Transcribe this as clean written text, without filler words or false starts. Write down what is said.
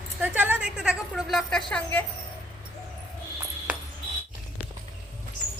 তো চলো দেখতে থাকো পুরো ব্লগটার সঙ্গে।